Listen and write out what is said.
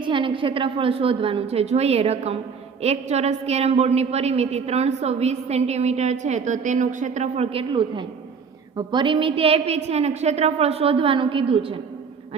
છે અને ક્ષેત્રફળ શોધવાનું છે. જોઈએ રકમ. એક ચોરસ કેરમ બોર્ડની પરિમિતિ 320 સેન્ટીમીટર છે, તો તેનું ક્ષેત્રફળ કેટલું થાય? પરિમિતિ આપી છે અને ક્ષેત્રફળ શોધવાનું કીધું છે.